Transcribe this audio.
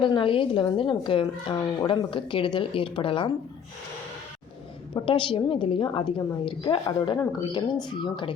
அதனாலேயே இதில் வந்து நமக்கு உடம்புக்கு கெடுதல் ஏற்படலாம். பொட்டாசியம் இதுலேயும் அதிகமாக இருக்குது. அதோட நமக்கு விட்டமின் சியும் கிடைக்கும்.